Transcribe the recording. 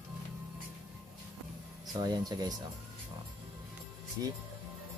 So ayan siya guys, oh. See?